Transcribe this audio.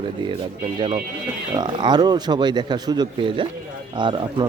দিয়ে রাখবেন, যেন আরও সবাই দেখার সুযোগ পেয়ে যায়। আর আপনার।